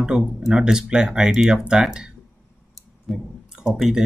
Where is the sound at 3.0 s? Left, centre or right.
Centre.